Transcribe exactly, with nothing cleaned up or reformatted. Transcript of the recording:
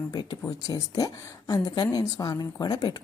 పెట్టి పూజ చేస్తే. అందుకని నేను స్వామిని కూడా పెట్టుకున్నాను.